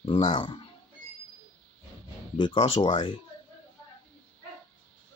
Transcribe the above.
Now. Because why?